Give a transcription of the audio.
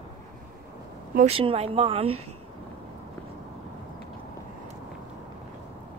Motion my mom.